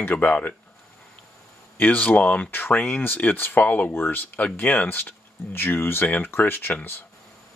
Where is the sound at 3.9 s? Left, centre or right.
Left.